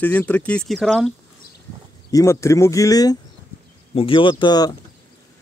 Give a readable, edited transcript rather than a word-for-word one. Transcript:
Един тракийски храм. Има три могили. Могилата